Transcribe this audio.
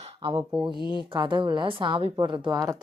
அவள் போய் கதவுல சாவி போடுற துவாரத்தை.